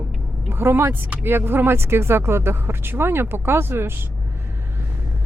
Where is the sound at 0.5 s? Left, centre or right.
Right.